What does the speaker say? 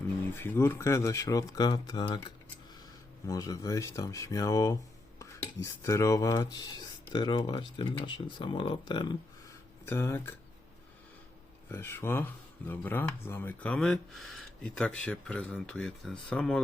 Minifigurkę do środka, tak. Może wejść tam śmiało i sterować tym naszym samolotem. Tak. Weszła. Dobra, zamykamy. I tak się prezentuje ten samolot.